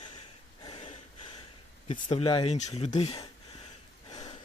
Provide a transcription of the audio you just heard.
Підставляє інших людей.